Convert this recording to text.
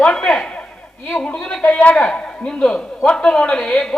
ಒಮ್ಮೆ ಈ ಹುಡುಗನ ಕೈಯಾಗ ನಿಂದು ಕೊಟ್ಟು ನೋಡಲಿ.